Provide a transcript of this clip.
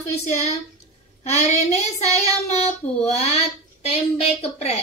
Official. Hari ini saya mau buat tempe geprek.